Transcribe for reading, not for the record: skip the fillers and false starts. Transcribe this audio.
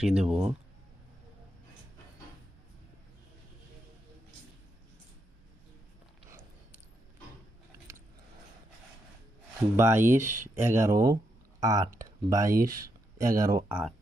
দেব। 22 11 8, 22 11 8।